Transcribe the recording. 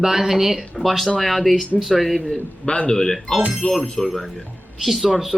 Ben hani baştan ayağa değiştiğimi söyleyebilirim. Ben de öyle. Ama bu zor bir soru bence. Hiç zor bir soru.